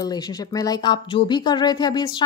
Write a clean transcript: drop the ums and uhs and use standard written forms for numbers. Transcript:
Relationship में। Like आप जो भी कर रहे थे अभी इस